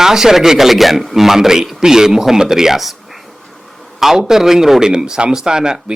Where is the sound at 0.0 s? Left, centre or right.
Centre.